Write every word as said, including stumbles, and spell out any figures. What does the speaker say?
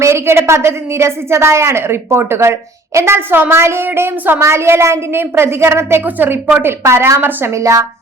അമേരിക്കയുടെ പദ്ധതി നിരസിച്ചതായാണ് റിപ്പോർട്ടുകൾ. എന്നാൽ സൊമാലിയയുടെയും സൊമാലിയ ലാൻഡിന്റെയും പ്രതികരണത്തെക്കുറിച്ച് റിപ്പോർട്ടിൽ പരാമർശമില്ല.